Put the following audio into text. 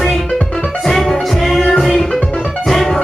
Temporary.